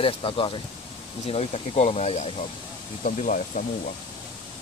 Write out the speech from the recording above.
Edes takaisin, niin siinä on yhtäkkiä kolme äijää iholla. Sitten on tilaa jossain muualla.